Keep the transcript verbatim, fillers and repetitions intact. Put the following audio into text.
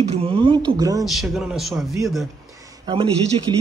Muito grande chegando na sua vida. É uma energia de equilíbrio.